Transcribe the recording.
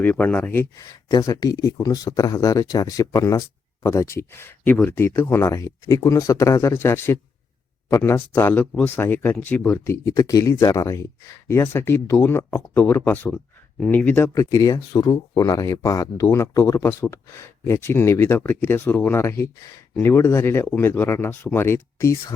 पडणार आहे. त्यासाठी एकूण 17,450 पदाची ही भरती इथं होणार आहे. एकूण 17,450 चालक व सहाय्यकांची भरती इथं केली जाणार आहे. यासाठी 2 ऑक्टोबरपासून निविदा प्रक्रिया सुरू होणार आहे. पहा, 2 ऑक्टोबरपासून याची निविदा प्रक्रिया सुरू होणार आहे. निवड झालेल्या उमेदवारांना सुमारे 30.